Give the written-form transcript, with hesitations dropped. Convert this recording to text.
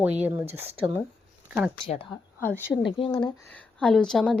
പോയി എന്ന് ജസ്റ്റ് ഒന്ന് കണക്ട് ചെയ്യാം. ആവശ്യമുണ്ടെങ്കിൽ അങ്ങനെ ആലോചിച്ചാൽ മതി.